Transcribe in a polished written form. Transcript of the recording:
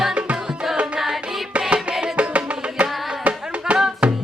দুজনারই প্রেমের দুনিয়া।